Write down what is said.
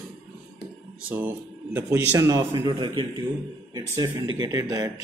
So the position of endotracheal tube itself indicated that.